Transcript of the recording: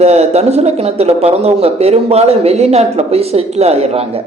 இந்த தனுசு லக்கணத்தில் பிறந்தவங்க பெரும்பாலும் வெளிநாட்டில் போய் செட்டில் ஆயிடுறாங்க.